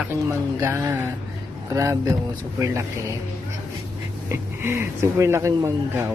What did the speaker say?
Laking mangga. Grabe oh, super laki. Super laking mangga.